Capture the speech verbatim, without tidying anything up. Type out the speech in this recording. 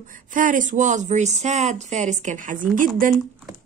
فارس was very sad. فارس كان حزين جدا.